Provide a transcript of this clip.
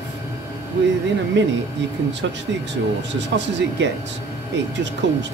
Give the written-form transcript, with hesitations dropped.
Within a minute you can touch the exhaust. As hot as it gets, it just cools